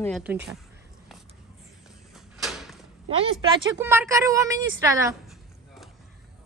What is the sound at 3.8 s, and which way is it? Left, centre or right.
A woman's voice, centre.